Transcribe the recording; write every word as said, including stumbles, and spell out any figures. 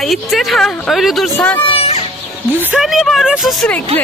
İttir ha, öyle dur sen. Sen niye bağırıyorsun sürekli?